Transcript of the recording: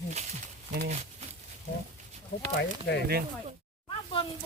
นี่ เขาไปได้ ดึง มาเบิ่ง